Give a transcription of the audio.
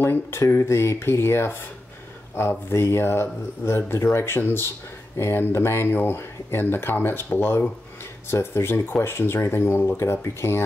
Link to the PDF of the directions and the manual in the comments below. So if there's any questions or anything you want to look it up, you can.